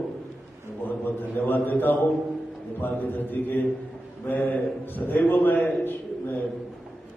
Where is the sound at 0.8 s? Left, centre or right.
Left.